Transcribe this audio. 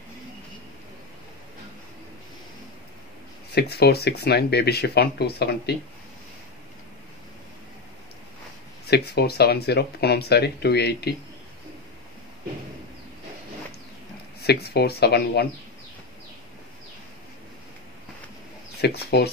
6469 baby chiffon 270. 6470 Poonam saree 280. 6471. 64.